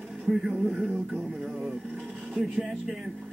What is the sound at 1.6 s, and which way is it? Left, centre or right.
Music, centre.